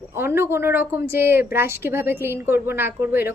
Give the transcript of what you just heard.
অন্য কোনো রকম যে ব্রাশ কীভাবে ক্লিন করব না করব এরকম।